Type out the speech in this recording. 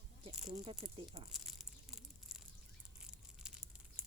แกะถุงพลาสติกออก